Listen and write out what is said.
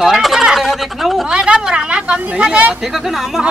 देखना वो। नोय गा, मोर आमा कम दिखत हे। अतेक अकन आमा।